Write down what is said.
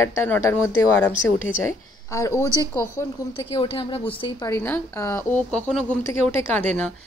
8টা 9টার মধ্যে ও আরামসে উঠে যায়। আর ও যে কখন ঘুম থেকে ওঠে আমরা বুঝতেই পারি না। ও কখনো ঘুম থেকে উঠে কাঁদে না।